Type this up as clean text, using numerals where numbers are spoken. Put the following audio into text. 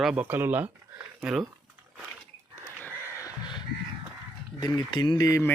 బొక్కలులా మీరు దీనికి తిండి.